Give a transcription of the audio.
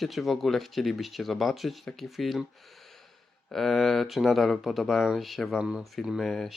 Czy w ogóle chcielibyście zobaczyć taki film? Czy nadal podobają się Wam filmy?